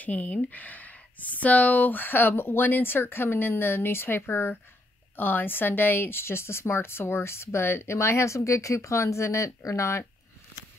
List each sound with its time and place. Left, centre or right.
0.0 s speech: left
9.7 s speech: left